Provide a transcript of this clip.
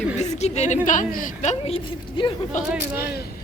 Biz gidelim. Ben mi gidip gidiyorum falan. Hayır.